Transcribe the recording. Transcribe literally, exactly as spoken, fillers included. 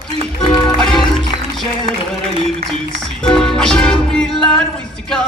Three. I get a kill but I live to see. I should be delighted with your.